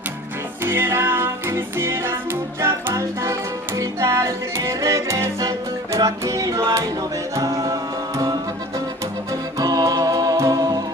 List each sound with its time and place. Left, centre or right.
0.7 s music: right
9.6 s music: right